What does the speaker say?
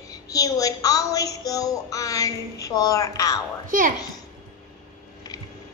He would always go on for hours. Here.